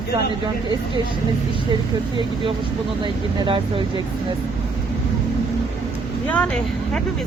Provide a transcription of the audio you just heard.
Zannediyorum ki eski eşiniz işleri kötüye gidiyormuş. Bununla ilgili neler söyleyeceksiniz? Yani hepimiz.